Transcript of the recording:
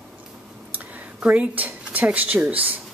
Great textures.